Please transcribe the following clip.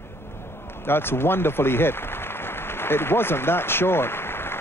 That's wonderfully hit. It wasn't that short.